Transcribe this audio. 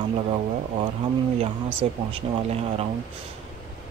लगा हुआ है और हम यहाँ से पहुँचने वाले हैं अराउंड।